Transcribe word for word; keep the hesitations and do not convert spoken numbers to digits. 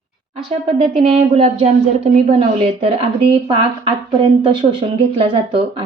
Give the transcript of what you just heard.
अशा पद्धतीने गुलाबजाम जर तुम्ही बनवले तर अगदी पाक आतपर्यंत शोषून घेतला जातो.